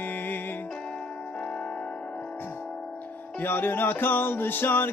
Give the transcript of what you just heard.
Yarına kaldı şarkı.